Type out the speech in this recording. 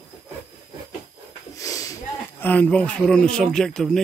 And whilst we're on the subject of